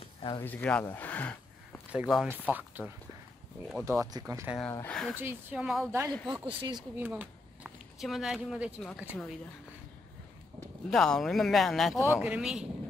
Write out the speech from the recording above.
Evo iz grada. To je glavni faktor od ova tri kontejnera. Znači, ići ćemo malo dalje, pa ako se izgubimo, ćemo da nađemo gde ćemo da kačimo video. Da, ono, imam ja neta. O, grmi.